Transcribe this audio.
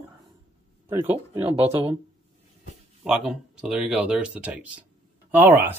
Pretty cool. You know, both of them. Like them. So there you go. There's the tapes. All right.